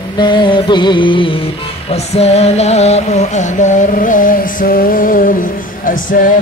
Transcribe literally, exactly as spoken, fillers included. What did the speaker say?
النبي والسلام على الرسول. السلام.